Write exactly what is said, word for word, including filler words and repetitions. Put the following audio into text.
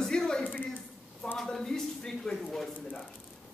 Zero if it is one of the least frequent words in the document.